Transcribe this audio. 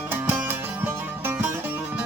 (no speech)